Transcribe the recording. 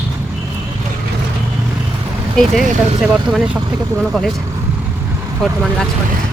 এই যে এটা হচ্ছে বর্ধমানের সব থেকে পুরনো কলেজ, বর্ধমান রাজ কলেজ।